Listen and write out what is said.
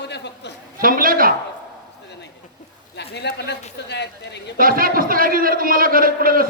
संपल्या का? लाखनीला 50 पुस्तकं आहेत त्या रेंगे. तशा पुस्तकाची जर तुम्हाला गरज पडत.